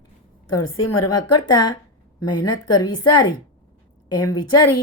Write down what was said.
તરસે મરવા કરતાં મહેનત કરવી સારી, એમ વિચારી.